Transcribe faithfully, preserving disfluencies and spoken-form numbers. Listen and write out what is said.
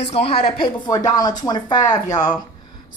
It's gonna have that paper for a dollar twenty-five, y'all.